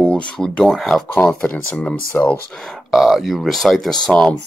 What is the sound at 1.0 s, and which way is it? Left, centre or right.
Speech, centre.